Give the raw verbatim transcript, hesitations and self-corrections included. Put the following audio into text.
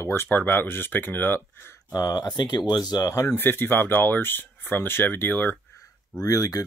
The worst part about it was just picking it up. Uh, I think it was a hundred fifty-five dollars from the Chevy dealer. Really good.